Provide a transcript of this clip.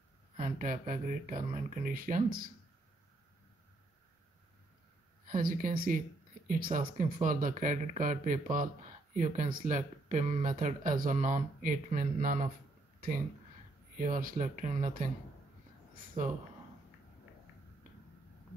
And tap agree term and conditions. As you can see, it's asking for the credit card, PayPal. You can select payment method as a none. It means none of thing. You are selecting nothing. So.